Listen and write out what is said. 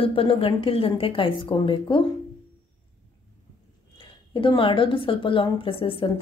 ಸ್ವಲ್ಪನೂ ಗಂಟಿಲ್ದಂತೆ ಕಾಯಿಸ್ಕೊಬೇಕು. ಇದು ಮಾಡೋದು ಸ್ವಲ್ಪ ಲಾಂಗ್ ಪ್ರೊಸೆಸ್ ಅಂತ.